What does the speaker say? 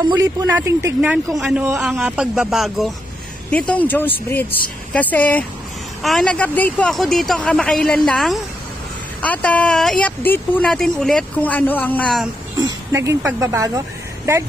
Muli po nating tignan kung ano ang pagbabago nitong Jones Bridge. Kasi nag-update po ako dito kamakailan lang. At i-update po natin ulit kung ano ang naging pagbabago. Dahil